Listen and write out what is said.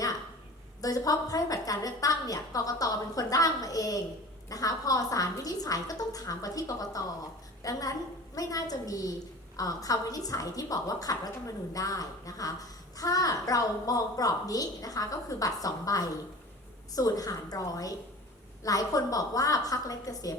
โดยเฉพาะพระราชบัญญัติการเลือกตั้งเนี่ยกกตเป็นคนร่างมาเองนะคะพอศาลวินิจฉัยก็ต้องถามมาที่กกต ดังนั้นไม่น่าจะมีคำวินิจฉัยที่บอกว่าขัดรัฐธรรมนูญได้นะคะถ้าเรามองกรอบนี้นะคะก็คือบัตร2ใบ สูตรหารร้อย หลายคนบอกว่าพรรคเล็กจะเสีย